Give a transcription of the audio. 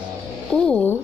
Or